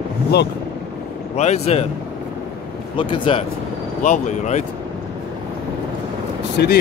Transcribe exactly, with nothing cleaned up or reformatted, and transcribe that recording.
Look, right there. Look at that. Lovely, right? City.